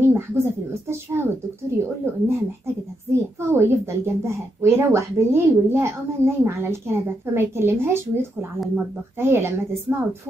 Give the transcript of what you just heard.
محجوزة في المستشفى والدكتور يقول له انها محتاجه تغذية، فهو يفضل جنبها ويروح بالليل ويلاقي أمل نايمة على الكنبة، فما يكلمهاش ويدخل على المطبخ، فهي لما تسمعه تفوق.